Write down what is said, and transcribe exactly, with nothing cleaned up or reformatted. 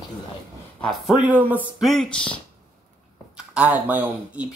I have freedom of speech. I have my own E P.